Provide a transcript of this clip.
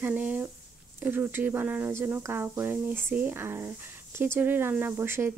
এখানে রুটি বানানোর জন্য কাও করে নিছি আর খিচুড়ি রান্না বসে।